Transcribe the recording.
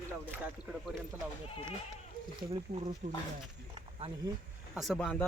लावल्या त्या तिकडपर्यंत लावल्या तुरी. ही सगळी पूर्ण तुरी आहे आपली. आणि ही असं बांधा.